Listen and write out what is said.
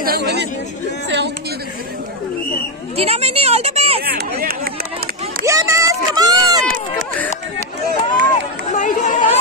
Tina Mini, all the best. TMS, come on!